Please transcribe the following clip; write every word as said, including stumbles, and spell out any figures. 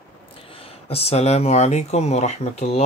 Assalamu alaikum wa rahmatullah.